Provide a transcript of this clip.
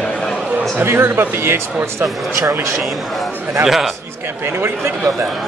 Have you heard about the EA Sports stuff with Charlie Sheen and how he's campaigning? What do you think about that?